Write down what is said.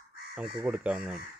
നമുക്ക് കൊടുക്കാവുന്നതാണ്.